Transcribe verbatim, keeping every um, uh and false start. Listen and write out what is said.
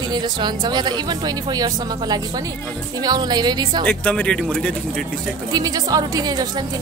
Teenagers रहन्छौ या त even twenty four इयर्ससम्मको लागि पनि तिमी आउनुलाई रेडी छौ? एकदमै रेडी, म रेडीदेखि रेडी छु एकदम। तिमी जस्तो अरू टिनेजर्सलाई पनि।